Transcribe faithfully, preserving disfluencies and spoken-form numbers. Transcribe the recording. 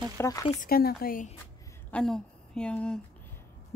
Practice ka na kay ano, yung.